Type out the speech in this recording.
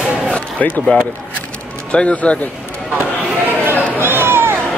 Think about it. Take a second.